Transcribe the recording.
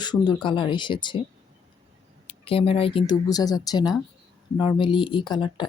সুন্দর কালার এসেছে, ক্যামেরায় কিন্তু বোঝা যাচ্ছে না, নর্মালি এই কালারটা।